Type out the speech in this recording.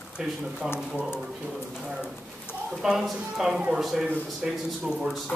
Of Common Core or repeal it entirely. Proponents of Common Core say that the states and school boards still